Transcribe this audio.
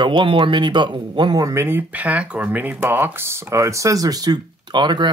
Got one more mini pack or mini box. It says there's two autograph.